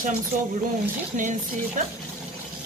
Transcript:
Kyamuse obulungi nensiika.